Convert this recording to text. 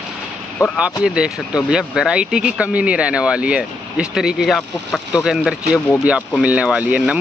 और आप ये देख सकते हो भैया, वैरायटी की कमी नहीं रहने वाली है। इस तरीके के आपको पत्तों के अंदर चाहिए वो भी आपको मिलने वाली है।